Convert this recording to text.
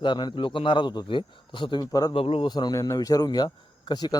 कारणाने लोक नाराज होत होते. तसं तुम्ही परत बबलू सोनवणे यांना विचारून घ्या कशी.